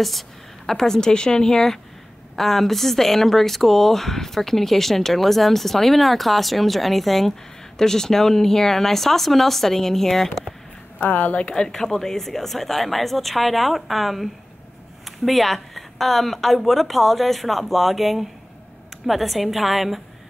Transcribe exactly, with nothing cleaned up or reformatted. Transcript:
A presentation in here. Um, this is the Annenberg School for Communication and Journalism, so it's not even in our classrooms or anything. There's just no one in here, and I saw someone else studying in here uh, like a couple days ago, so I thought I might as well try it out. Um, but yeah, um, I would apologize for not vlogging, but at the same time,